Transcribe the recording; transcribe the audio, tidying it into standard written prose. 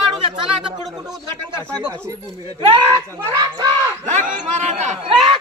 वाढू द्या. चला आता पुढे कुठे उद्घाटन करताय बघतो. एक मराठा! एक मराठा. एक.